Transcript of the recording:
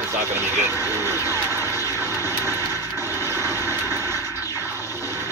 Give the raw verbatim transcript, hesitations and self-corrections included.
It's not gonna be good. Ooh.